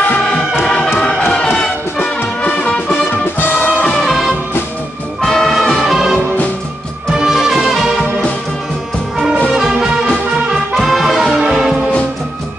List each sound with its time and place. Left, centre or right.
0.9 s music: left
5.2 s music: centre
7.2 s music: centre
9.6 s music: centre
11.2 s music: centre